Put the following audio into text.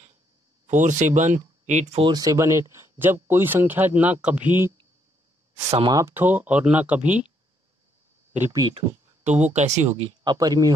47 84 78। जब कोई संख्या ना कभी समाप्त हो और ना कभी रिपीट हो तो वो कैसी होगी? अपरिमेय।